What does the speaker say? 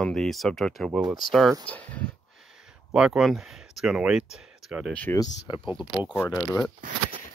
On the subject of will it start, black one, it's going to wait. It's got issues. I pulled the pull cord out of it.